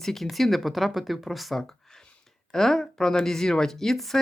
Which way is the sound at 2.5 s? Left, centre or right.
Centre.